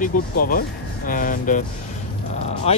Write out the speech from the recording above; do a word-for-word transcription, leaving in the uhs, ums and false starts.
Good cover, and uh, I.